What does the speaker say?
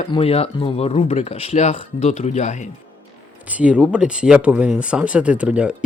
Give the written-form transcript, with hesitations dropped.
Моя нова рубрика "Шлях до трудяги". В цій рубриці я повинен сам стати трудягою.